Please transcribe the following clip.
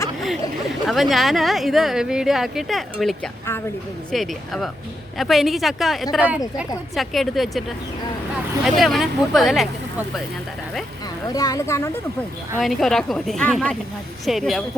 അപ്പം ഞാൻ ഇത് വീഡിയോ ആക്കിയിട്ട് വിളിക്കാം. ആ, വിളി വിളി. ശരി. അപ്പം എനിക്ക് ചക്ക എത്ര ചക്ക എടുത്ത് വെച്ചിട്ട് എത്ര മോനെ? 30 അല്ലേ? 30 ഞാൻ തരാവേ. ഒരാൾ കാണോണ്ട് 30 രൂപ. ആ, എനിക്ക് ഒരാൾക്ക് മതി. മതി മതി. ശരി. അപ്പം.